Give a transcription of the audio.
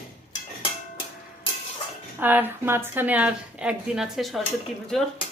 আর মাঝখানে আর একদিন আছে সরস্বতী পুজোর।